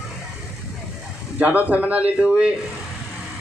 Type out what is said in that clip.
ज़्यादा समय न लेते हुए।